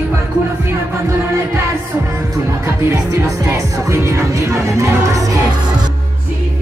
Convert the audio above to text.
Qualcuno fino a quando non l'hai perso. Tu non capiresti lo stesso, quindi non dirlo nemmeno per scherzo.